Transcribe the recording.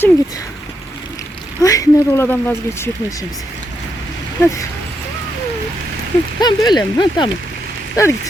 Şimdi git. Ay ne roladan vazgeçiyor Şemsi. Hadi. Tamam böyle mi? Ha, tamam. Hadi git.